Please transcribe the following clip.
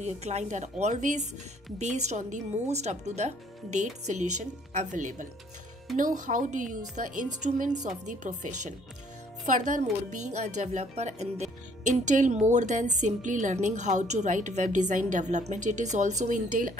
Your client are always based on the most up to the date solution available. Know how to use the instruments of the profession. Furthermore, being a developer entail more than simply learning how to write web design development. It is also entail